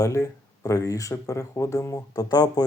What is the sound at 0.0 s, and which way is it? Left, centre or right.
Speech, left.